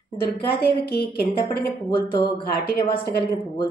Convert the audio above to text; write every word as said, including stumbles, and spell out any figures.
దుర్గాదేవికి కింద పడిన పువ్వులతో, ఘాటి వాసన కలిగిన పువ్వులతో.